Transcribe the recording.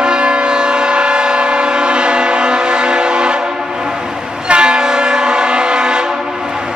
(no speech)